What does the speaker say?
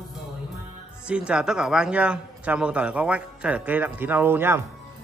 Xin chào tất cả các bác nhá. Chào mừng tất cả các bác trở lại kênh Đặng Tín Audio nhá.